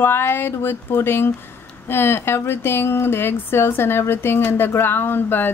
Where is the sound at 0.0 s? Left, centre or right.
Left.